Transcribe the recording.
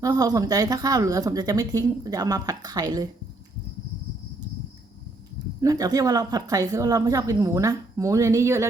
แล้วพอสมใจถ้าข้าวเหลือสมใจจะไม่ทิ้งจะเอามาผัดไข่เลย นอกจากที่ว่าเราผัดไข่คือเราไม่ชอบกินหมูนะหมูในนี้เยอะแล้ว